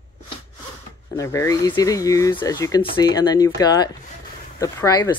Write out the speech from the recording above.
And they're very easy to use, as you can see. And then you've got the privacy.